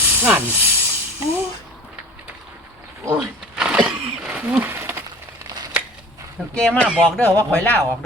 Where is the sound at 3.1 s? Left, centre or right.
Centre; by 5.0 s right.